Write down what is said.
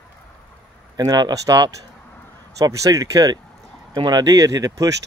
And then I stopped. So I proceeded to cut it. And when I did, it had pushed